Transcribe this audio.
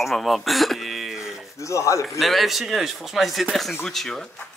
Man. Dit is wel harde bril. Nee, maar even serieus. Volgens mij is dit echt een Gucci, hoor.